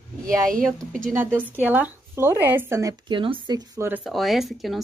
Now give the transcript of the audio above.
E aí eu tô pedindo a Deus que ela floresça, né? Porque eu não sei que flor é essa. Ó, essa aqui eu não